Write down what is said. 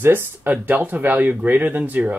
Exists a delta value greater than 0.